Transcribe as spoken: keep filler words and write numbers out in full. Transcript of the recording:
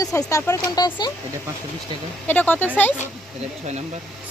Size. তারপরে কোনটা আছে? এটা পাঁচশো বিশ টাকা। এটা কত সাইজ? এটা ছয় নাম্বার।